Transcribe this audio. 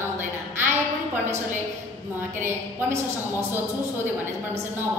आउँदैन। आए पनि परमेश्वरले के अरे परमेश्वरसँग म सोध्छु, सोध्यो भने चाहिँ परमेश्वर।